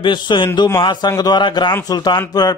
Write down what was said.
विश्व हिंदू महासंघ द्वारा ग्राम सुल्तानपुर।